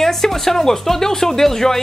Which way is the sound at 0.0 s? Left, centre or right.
Centre.